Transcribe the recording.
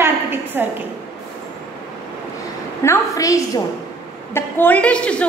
Arctic Circle. Now freeze zone. The coldest zone.